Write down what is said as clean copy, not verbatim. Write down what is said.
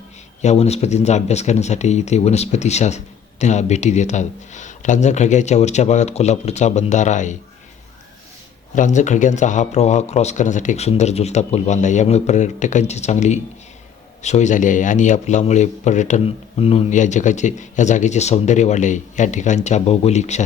या वनस्पतींचा अभ्यास करण्यासाठी इथे वनस्पतीशास्त्र भेटी देतात. रांजण खळग्याच्या वरच्या भागात कोल्हापूरचा बंधारा आहे. रांजण खळग्यांचा हा प्रवाह क्रॉस करण्यासाठी एक सुंदर झुलता पूल बांधला आहे. यामुळे पर्यटकांची चांगली सोय झाली आहे आणि या पुलामुळे पर्यटन म्हणून या जागेचे सौंदर्य वाढले आहे. या ठिकाणच्या भौगोलिक.